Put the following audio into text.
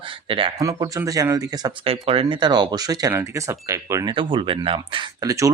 যারা এখনও পর্যন্ত চ্যানেলটিকে সাবস্ক্রাইব করেননি, তারা অবশ্যই চ্যানেলটিকে সাবস্ক্রাইব করে নিতে ভুলবেন না। তাহলে চলুন।